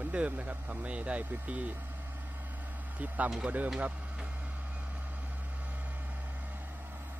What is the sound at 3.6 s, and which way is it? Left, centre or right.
Speech, centre.